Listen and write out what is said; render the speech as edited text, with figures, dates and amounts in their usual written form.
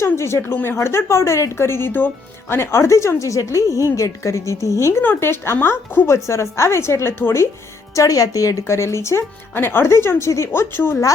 ચમચી જેટલું મેં હળદર પાવડર એડ કરી દીધો અને અડધી ચમચી જેટલી હિંગ એડ કરી દીધી. હિંગનો ટેસ્ટ આમાં ખૂબ જ સરસ આવે છે, એટલે થોડી ચડિયાતી એડ કરેલી છે. અને અડધી ચમચીથી ઓછું લાલ